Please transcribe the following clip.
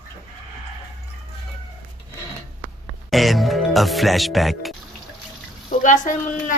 End of flashback. Hugasan muna.